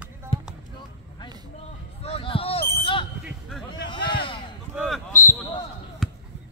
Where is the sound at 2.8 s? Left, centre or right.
Left.